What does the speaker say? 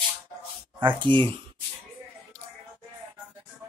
Aquí.